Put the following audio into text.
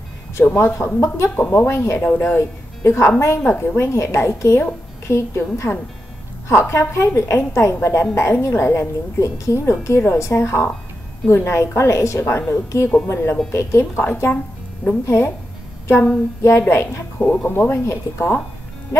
Sự mâu thuẫn bất nhất của mối quan hệ đầu đời được họ mang vào kiểu quan hệ đẩy kéo khi trưởng thành. Họ khao khát được an toàn và đảm bảo nhưng lại làm những chuyện khiến nửa kia rời xa họ. Người này có lẽ sẽ gọi nửa kia của mình là một kẻ kém cỏi chăng? Đúng thế. Trong giai đoạn hắt hủi của mối quan hệ thì có. Nếu